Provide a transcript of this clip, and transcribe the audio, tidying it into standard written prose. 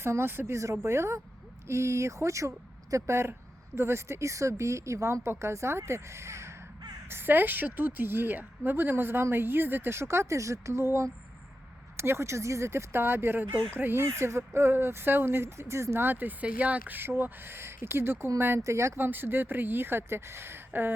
Сама собі зробила і хочу тепер довести і собі, і вам показати все, що тут є. Ми будемо з вами їздити, шукати житло. Я хочу з'їздити в табір до українців, все у них дізнатися, як, що, які документи, як вам сюди приїхати.